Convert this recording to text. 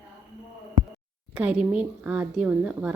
കരിമീൻ ആദ്യം ഒന്ന്.